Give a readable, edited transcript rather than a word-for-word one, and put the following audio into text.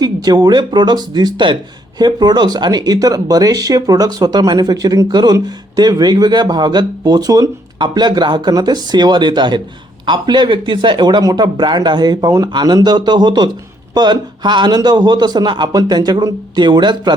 की जेवढे प्रोडक्ट्स दिसत आहेत, हे प्रोडक्ट्स आणि इतर बरेचसे प्रोडक्ट्स स्वतः मॅन्युफॅक्चरिंग करून ते वेगवेगळ्या भागात पोचवून आपल्या ग्राहकांना ते सेवा देत आहेत. आपल्या व्यक्तीचा एवढा मोठा ब्रँड आहे हे पाहून आनंद तर होतोच, पण हा आनंद होत असताना आपण त्यांच्याकडून तेवढ्याच.